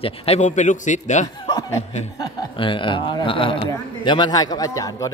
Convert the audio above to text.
ให้ผมเป็นลูกศิษย์เด้อ เออ เดี๋ยวมาถ่ายกับอาจารย์ก่อน